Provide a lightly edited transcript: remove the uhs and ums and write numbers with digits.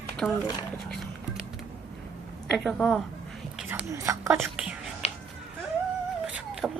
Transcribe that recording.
이 정도 해주겠습니다. 그리고 이렇게 손으로 섞어줄게요. 이렇게 섞다.